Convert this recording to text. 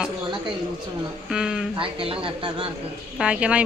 சும்மா கை லூசுக்கணும். பாக்கெல்லாம் கரெக்டாக தான் இருக்குது. பாக்கியெல்லாம்.